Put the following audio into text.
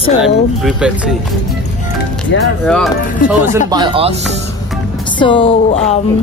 So I'm Betsy. Yeah, chosen by us. So.